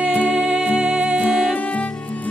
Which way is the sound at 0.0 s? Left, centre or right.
Right.